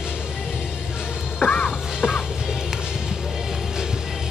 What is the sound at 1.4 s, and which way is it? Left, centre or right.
Music, left.